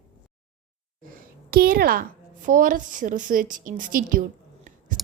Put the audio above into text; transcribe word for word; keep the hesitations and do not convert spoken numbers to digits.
Kerala Forest Research Institute.